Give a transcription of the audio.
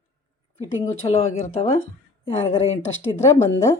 Fitting ಚಲೋ ಆಗಿರ್ತಾವೆ. ಯಾರಿಗಾರ interest ಇದ್ರೆ ಬಂದು.